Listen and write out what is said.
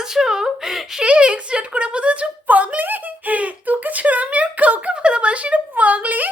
সেই এক্সাইট করে বুঝেছো পাগলি, তোকে ছাড়া আমি আর কাউকে ভালোবাসি না পাগলি।